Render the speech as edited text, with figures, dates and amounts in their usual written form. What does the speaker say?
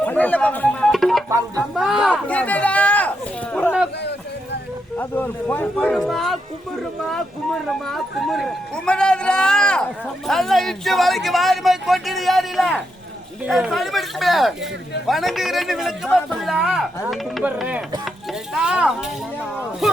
அம்மா. என்னடா? குமுறுமா குமுறுமா குமுறுமா குமுறு. குமராதுடா, நல்லா இட்டு வளைக்கு வாரிமாய் கொட்டிடு யாரில வணங்குகிறேன்னு விளக்கமா சொல்லுடா. கும்பிடுறேன். ஏண்டா?